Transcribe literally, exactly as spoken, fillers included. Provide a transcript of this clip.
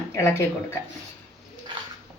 ഇളക്കി കൊടുക്കാം.